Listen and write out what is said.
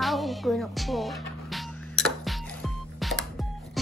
奥の方。